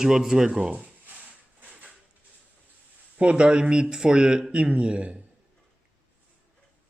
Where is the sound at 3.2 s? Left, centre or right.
Right.